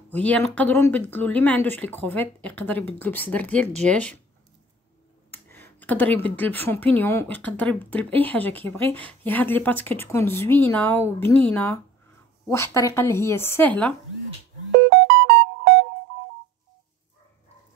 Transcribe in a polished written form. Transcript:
وهي نقدروا نبدلوا، اللي ما عندوش les crevettes يقدر يبدلو بصدر ديال الدجاج، يقدر يبدل ب champignons، يقدر يبدل باي حاجة كيبغي. هي هاد les pâtes كتكون زوينة وبنينه، واحد الطريقة اللي هي سهلة.